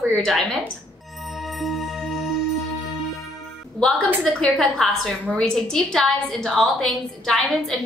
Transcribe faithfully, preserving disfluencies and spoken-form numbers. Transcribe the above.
For your diamond. Welcome to the Clear Cut Classroom, where we take deep dives into all things diamonds and